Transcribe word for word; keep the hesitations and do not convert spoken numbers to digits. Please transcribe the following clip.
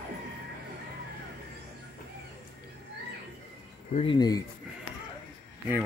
Pretty neat. Anyway.